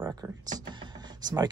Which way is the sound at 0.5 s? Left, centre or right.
Centre.